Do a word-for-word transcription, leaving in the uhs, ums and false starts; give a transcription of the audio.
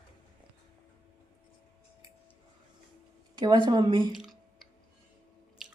કેવા છે મમ્મી?